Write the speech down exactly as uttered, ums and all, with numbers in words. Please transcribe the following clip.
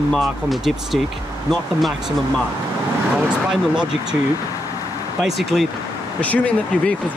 Mark on the dipstick, not the maximum mark. I'll explain the logic to you. Basically, assuming that your vehicle's